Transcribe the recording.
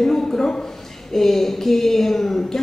Lucro, que